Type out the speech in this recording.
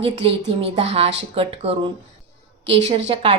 घेतले इथे मी 10 असे कट करून. केशरच्या.